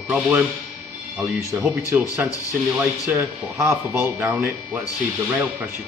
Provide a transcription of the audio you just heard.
Problem. I'll use the Hubitool sensor simulator, put half a volt down it. Let's see if the rail pressure